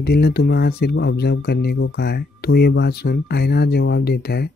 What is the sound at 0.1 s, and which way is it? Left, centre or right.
Speech, left.